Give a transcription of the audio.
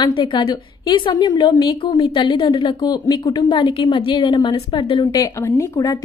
అంతేకాదు, ఈ సమయంలో మీకు, మీ తల్లిదండ్రులకు, మీ కుటుంబానికి మధ్య ఏదైనా మనస్పర్ధలుంటే అవన్నీ కూడా